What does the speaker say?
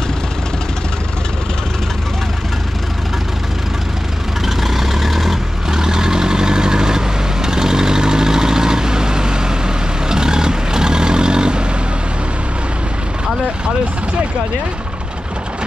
Ale szczeka, nie?